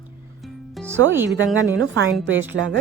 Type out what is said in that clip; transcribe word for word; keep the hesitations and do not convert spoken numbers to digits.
So ఈ విధంగా నేను ఫైన్ పేస్ట్ లాగా.